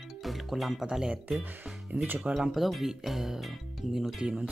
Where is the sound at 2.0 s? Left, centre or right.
Right.